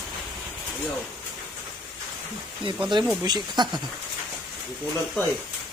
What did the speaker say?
Ayaw. Eh, pantay mo, buwisit ka. Kukulang pa eh.